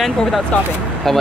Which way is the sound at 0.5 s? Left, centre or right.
Left.